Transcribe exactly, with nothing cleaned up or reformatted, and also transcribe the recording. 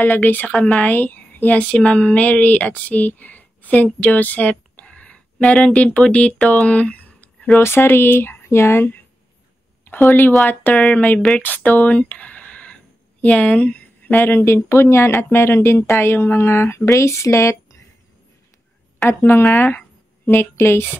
Lagay sa kamay. Yan si Mama Mary at si Saint Joseph. Meron din po ditong rosary. Yan. Holy water, may birthstone. Yan. Meron din po niyan at meron din tayong mga bracelet at mga necklace.